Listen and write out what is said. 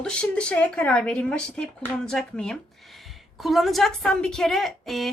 Şimdi şeye karar vereyim. Washi tape kullanacak mıyım? Kullanacaksam bir kere.